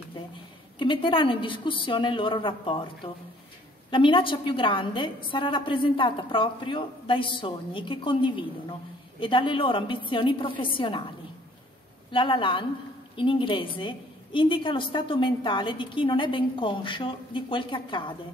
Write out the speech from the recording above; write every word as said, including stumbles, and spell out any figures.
Che metteranno in discussione il loro rapporto. La minaccia più grande sarà rappresentata proprio dai sogni che condividono e dalle loro ambizioni professionali. La La Land, in inglese, indica lo stato mentale di chi non è ben conscio di quel che accade.